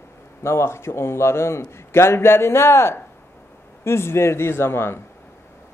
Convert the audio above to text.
Nə vaxt ki, onların qəlblərinə üz verdiyi zaman.